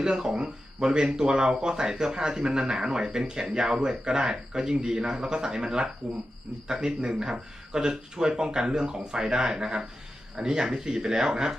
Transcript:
เรื่องของบริเวณตัวเราก็ใส่เสื้อผ้าที่มันหนาๆหน่อยเป็นแขนยาวด้วยก็ได้ก็ยิ่งดีนะแล้วก็ใส่มันรัดกุมสักนิดนึงนะครับ ก็จะช่วยป้องกันเรื่องของไฟได้นะครับ อันนี้อย่างที่ 4 ไปแล้วนะครับ